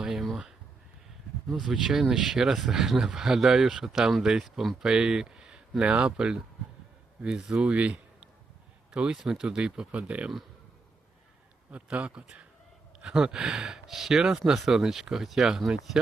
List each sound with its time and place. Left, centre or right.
0.0 s a sound: centre
1.5 s a man's voice: centre
7.5 s speech: right
9.1 s speech: centre
11.7 s a man's voice: right